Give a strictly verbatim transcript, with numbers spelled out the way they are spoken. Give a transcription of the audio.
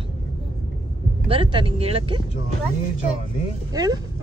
ಬರುತ್ತಾ ನಿಂಗೆ ಹೇಳಕ್ಕೆ? Johnny Johnny. ಹೇಳು.